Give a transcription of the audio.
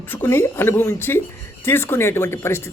పుచ్చుకుని అనుభవించి తీసుకునేటువంటి పరిస్థితి.